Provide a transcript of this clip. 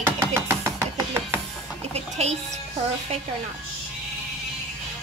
If it tastes perfect or not.